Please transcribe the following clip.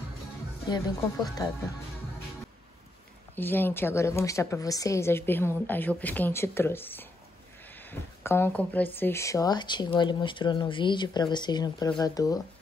E é bem confortável. Gente, agora eu vou mostrar pra vocês as bermudas, as roupas que a gente trouxe. Cauã comprou esse short, igual ele mostrou no vídeo pra vocês no provador.